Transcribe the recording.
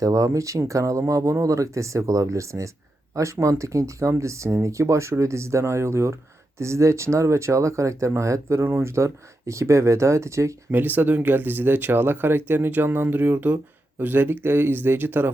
Devamı için kanalıma abone olarak destek olabilirsiniz. Aşk Mantık İntikam dizisinin iki başrolü diziden ayrılıyor. Dizide Çınar ve Çağla karakterine hayat veren oyuncular ekibe veda edecek. Melisa Döngel dizide Çağla karakterini canlandırıyordu. Özellikle izleyici tarafından.